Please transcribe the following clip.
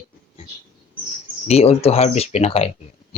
Day old to harvest, pinakain ko.